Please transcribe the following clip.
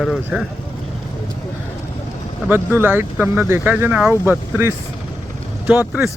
છે. આ બધું લાઇટ તમને દેખાય છે ને, આવું 32 34.